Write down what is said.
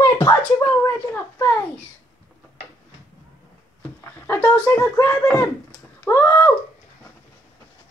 Punching Roman Reigns in the face. And Dolph Ziggler grabbing him. Whoa!